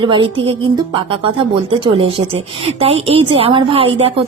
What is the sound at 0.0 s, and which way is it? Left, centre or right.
A woman's voice, centre.